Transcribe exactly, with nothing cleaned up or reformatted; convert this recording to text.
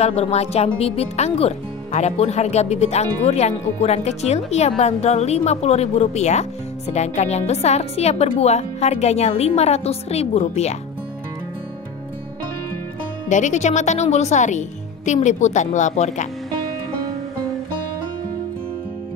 Bermacam bibit anggur. Adapun harga bibit anggur yang ukuran kecil ia bandrol lima puluh ribu rupiah, sedangkan yang besar siap berbuah harganya lima ratus ribu rupiah. Dari Kecamatan Umbulsari, Tim Liputan melaporkan.